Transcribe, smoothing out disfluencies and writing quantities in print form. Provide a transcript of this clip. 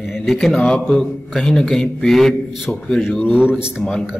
हैं, लेकिन आप कहीं ना कहीं पेड सॉफ्टवेयर ज़रूर इस्तेमाल कर।